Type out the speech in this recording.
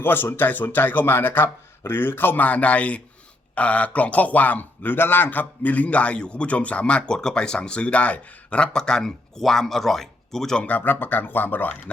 ก็สนใจสนใจเข้ามานะครับ หรือเข้ามาใน กล่องข้อความหรือด้านล่างครับ มีลิงก์ไลน์อยู่คุณผู้ชมสามารถกดเข้าไปสั่งซื้อได้ รับประกันความอร่อยคุณผู้ชมครับรับประกันความอร่อย